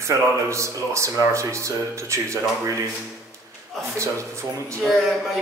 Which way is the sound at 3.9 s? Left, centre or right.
Right.